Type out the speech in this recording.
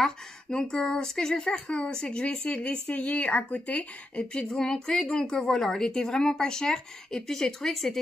Donc ce que je vais faire, c'est que je vais essayer de l'essayer à côté et puis de vous montrer. Donc voilà, elle était vraiment pas chère et puis j'ai trouvé que c'était